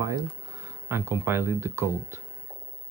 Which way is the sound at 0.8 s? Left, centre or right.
Centre.